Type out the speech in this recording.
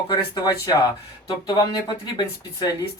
Користувача. Тобто вам не потрібен спеціаліст.